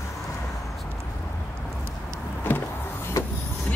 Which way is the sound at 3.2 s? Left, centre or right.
Left.